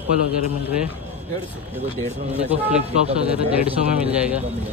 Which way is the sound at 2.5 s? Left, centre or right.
Centre.